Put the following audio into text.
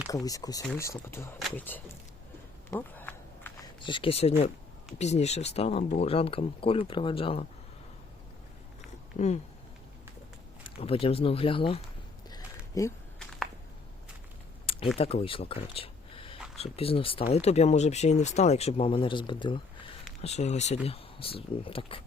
Кавуську ось вийшла, буду пити. Оп. Трішки сьогодні пізніше встала, бо ранком Колю проводжала. А потім знов лягла. І так вийшло, коротше. Що пізно встала. І то б я, може б, ще й не встала, якщо б мама не розбудила. А що його сьогодні так.